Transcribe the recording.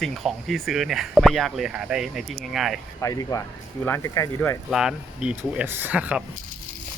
สิ่งของที่ซื้อเนี่ย ไม่ยากเลยหาได้ในที่ง่ายๆ ไปดีกว่า อยู่ร้านใกล้ๆนี้ด้วยร้าน B2S นะครับ